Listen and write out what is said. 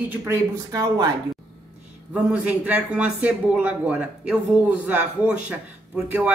Vídeo para ir buscar o alho. Vamos entrar com a cebola agora. Eu vou usar roxa porque eu